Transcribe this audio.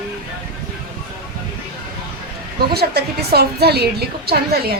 बघू शकता किती सॉफ्ट झाली इडली, खूप छान झाली.